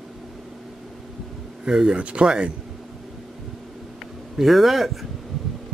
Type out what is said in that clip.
There we go, it's playing. You hear that?